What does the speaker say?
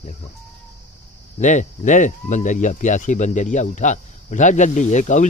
देखो, ले ले बंदरिया, प्यासी बंदरिया, उठा उठा जल्दी, एक और।